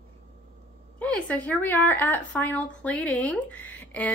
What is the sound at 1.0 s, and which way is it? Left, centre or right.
A woman's voice, centre.